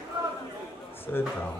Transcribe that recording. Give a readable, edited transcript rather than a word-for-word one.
Sit down.